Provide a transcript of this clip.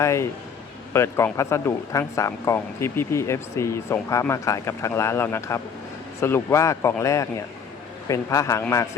เปิดกล่องพัสดุทั้ง 3 กล่องที่พี่ๆ FC ส่งพระมาขายกับทางร้านเรานะครับ สรุปว่ากล่องแรกเนี่ย เป็นพระหางหมาก